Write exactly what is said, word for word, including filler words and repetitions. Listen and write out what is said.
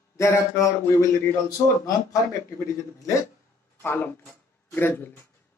Thereafter, we will read also non-farm activities in village Palampur gradually.